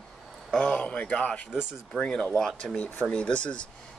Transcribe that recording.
Oh my gosh, this is bringing a lot to me for me. This is